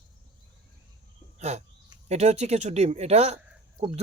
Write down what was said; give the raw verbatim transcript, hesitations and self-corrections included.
হ্যাঁ, এটা হচ্ছে কেঁচোর ডিম। এটা খুব।